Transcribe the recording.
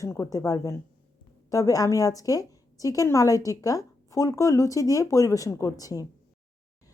করতে পারবেন। তবে আমি আজকে চিকেন মালাই টিক্কা ফুলকো লুচি দিয়ে পরিবেশন করছি।